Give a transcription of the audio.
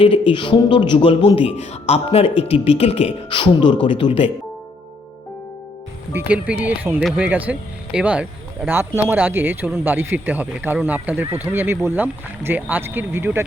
এই সুন্দর যুগলবন্দি আপনার একটি বিকেলকে সুন্দর করে তুলবে। বিকেল পেরিয়ে সন্ধে হয়ে গেছে, এবার রাত নামার আগে চলুন বাড়ি ফিরতে হবে, কারণ আপনাদের প্রথমেই আমি বললাম যে আজকের ভিডিওটা।